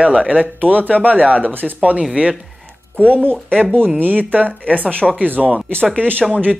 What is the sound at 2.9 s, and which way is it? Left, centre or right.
Speech, left.